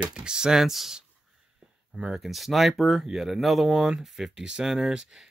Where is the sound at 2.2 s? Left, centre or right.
Centre.